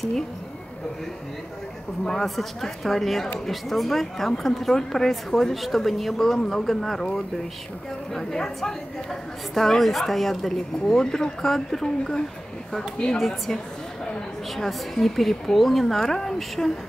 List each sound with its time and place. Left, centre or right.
2.0 s a woman's voice: centre
13.2 s a woman's voice: centre
14.6 s a woman's voice: centre